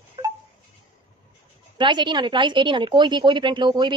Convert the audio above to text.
Price 1800, price 1800। कोई भी print लो, कोई भी।